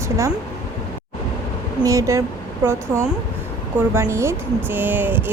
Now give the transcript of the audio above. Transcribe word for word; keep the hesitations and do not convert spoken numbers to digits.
ছিলাম। মেয়েটার প্রথম কোরবানি ঈদ যে।